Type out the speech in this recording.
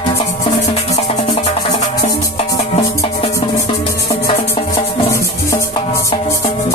(no speech)